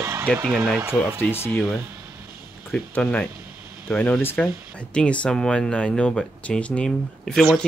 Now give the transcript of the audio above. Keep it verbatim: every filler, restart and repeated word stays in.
Getting a Nitro after E C U, eh? Kryptonite. Do I know this guy? I think it's someone I know but changed name. If you're watching